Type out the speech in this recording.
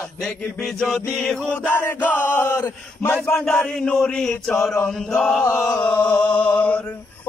দেখবি যদি খুদার ঘর, মাইজভান্ডারি নুরি চরণ ধর।